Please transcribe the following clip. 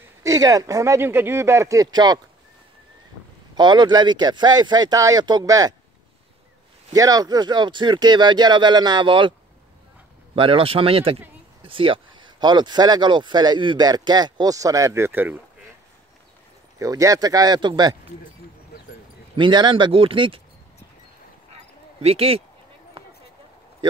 Igen, megyünk egy überkét csak. Hallod, Levike? Fej-fej, álljatok be! Gyere a szürkével, gyere a Velenával! Várj, lassan menjetek. Szia! Hallod, fele galop, fele überke, hosszan erdő körül. Jó, gyertek, álljatok be! Minden rendben, Gurtnik? Viki?